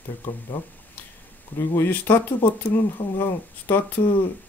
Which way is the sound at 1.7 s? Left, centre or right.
Left.